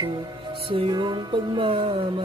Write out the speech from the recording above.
Sa iyong pagmamahal.